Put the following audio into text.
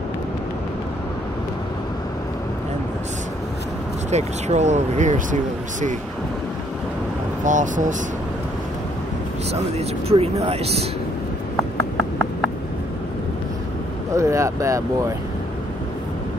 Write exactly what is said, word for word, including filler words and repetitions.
Endless. Let's take a stroll over here, see what we see. Fossils. Some of these are pretty nice. Look at that bad boy.